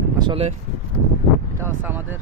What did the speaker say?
আসলে এটা হচ্ছে আমাদের।